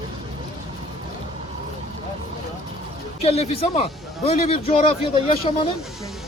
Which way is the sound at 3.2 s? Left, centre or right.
Centre.